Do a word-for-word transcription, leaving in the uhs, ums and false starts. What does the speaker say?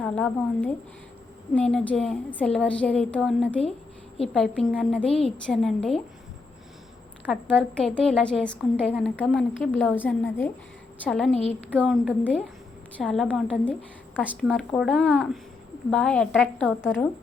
చాలా బాగుంది. నేను జ సిల్వర్ జరీతో అన్నది ఈ పైపింగ్ అన్నది ఇచ్చానండి. కట్ వర్క్ అయితే ఇలా చేసుకుంటే కనుక మనకి బ్లౌజ్ అన్నది చాలా నీట్గా ఉంటుంది, చాలా బాగుంటుంది. కస్టమర్ కూడా బాగా అట్రాక్ట్ అవుతారు.